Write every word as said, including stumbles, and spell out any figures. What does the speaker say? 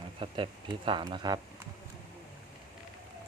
Step ที่ สาม นะครับ